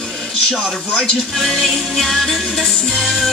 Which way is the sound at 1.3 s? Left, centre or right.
Centre.